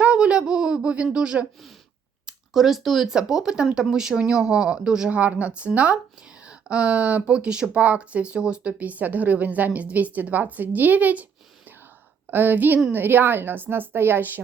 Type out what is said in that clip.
Шавуля, бо він дуже користується попитом, тому що у нього дуже гарна ціна. Поки що по акції всього 150 гривень замість 229. Він реально з настоящим.